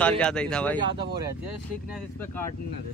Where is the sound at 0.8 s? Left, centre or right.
Centre.